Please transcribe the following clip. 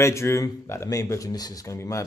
Bedroom, like the main bedroom, this is going to be my